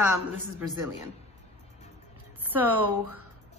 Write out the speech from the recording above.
This is Brazilian. So